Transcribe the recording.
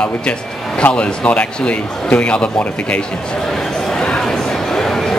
With just colors, not actually doing other modifications.